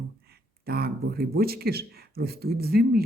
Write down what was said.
Так, бо грибочки ж ростуть в землі.